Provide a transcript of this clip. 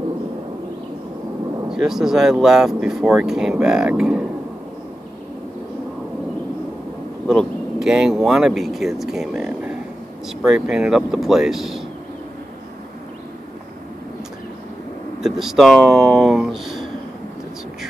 Just as I left before I came back, little gang wannabe kids came in, spray painted up the place, did the stones, did some